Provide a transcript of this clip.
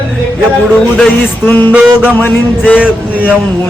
ఎప్పుడు ఉదయిస్తుందో గమనించే.